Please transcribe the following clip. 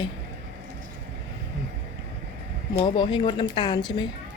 หมอบอกให้งดน้ำตาลใช่ไหม?